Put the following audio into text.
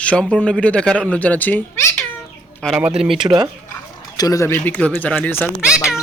সম্পূর্ণ ভিডিও দেখার অনুরোধ জানাচ্ছি। আর আমাদের মিঠুরা চলে যাবে, বিক্রি হবে। যারা নিতে চান, যারা।